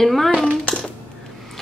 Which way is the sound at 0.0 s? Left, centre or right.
Centre.